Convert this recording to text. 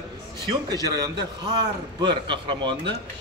Syomka jarayonida har bir qahramonni.